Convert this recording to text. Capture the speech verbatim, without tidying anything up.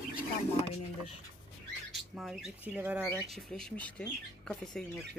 Tam mavinindir. Mavi cipsiyle beraber çiftleşmişti. Kafese yumurtluyor.